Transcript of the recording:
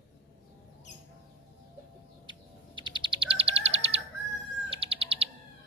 (no speech)